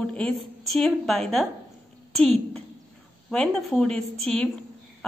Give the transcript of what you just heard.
Is chewed by the teeth. When the food is chewed,